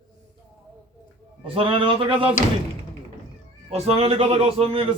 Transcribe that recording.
ওসমান গনি মাত্র কাছে আছেন নি? ওসমান গনি কথা, ওসমান গনি।